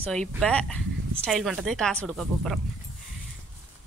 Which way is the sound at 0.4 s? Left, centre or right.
Centre.